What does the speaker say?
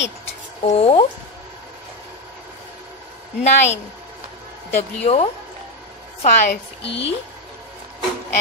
8 O, 9 W, 5 E.